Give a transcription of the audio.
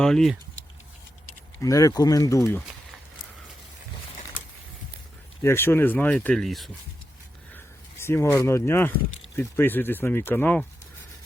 Взагалі не рекомендую, якщо не знаєте лісу. Всім гарного дня, підписуйтесь на мій канал.